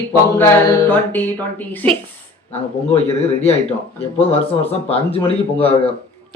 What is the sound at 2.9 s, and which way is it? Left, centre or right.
Speech, left.